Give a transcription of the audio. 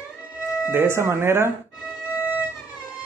De esa manera.